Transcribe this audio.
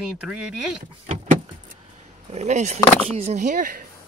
388. Very nice. Leave the keys in here.